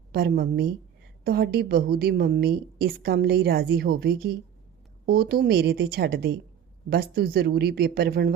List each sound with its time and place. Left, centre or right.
0.1 s a woman's voice: right